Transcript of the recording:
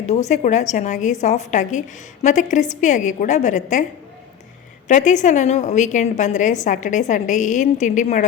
ದೋಸೆ ಕೂಡ ಚೆನ್ನಾಗಿ ಸಾಫ್ಟಾಗಿ ಮತ್ತು ಕ್ರಿಸ್ಪಿಯಾಗಿ ಕೂಡ ಬರುತ್ತೆ. ಪ್ರತಿ ಸಲವೂ ವೀಕೆಂಡ್ ಬಂದರೆ, ಸ್ಯಾಟರ್ಡೆ ಸಂಡೇ ಏನು ತಿಂಡಿ ಮಾಡೋ.